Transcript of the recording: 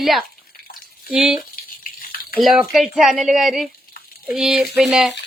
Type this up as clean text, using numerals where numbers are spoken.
ഇല്ല. ഈ ലോക്കൽ ചാനലുകാര് ഈ പിന്നെ.